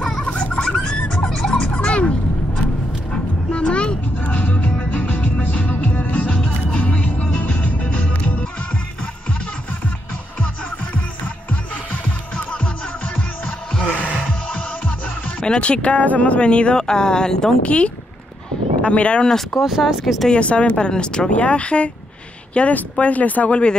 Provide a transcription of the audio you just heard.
Mami. Mamá. Bueno, chicas, hemos venido al Donki a mirar unas cosas que ustedes ya saben para nuestro viaje. Ya después les hago el video.